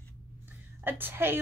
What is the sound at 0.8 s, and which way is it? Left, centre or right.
Speech, right.